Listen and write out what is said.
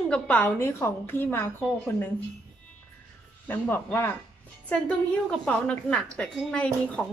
กระเป๋านี่ของพี่มาโคคนหนึ่ง นางบอกว่าฉันต้องหิ้วกระเป๋าหนักๆแต่ข้างในมีของ